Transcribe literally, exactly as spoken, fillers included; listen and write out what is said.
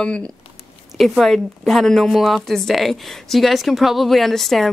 Um, if I had a normal afters day. So you guys can probably understand.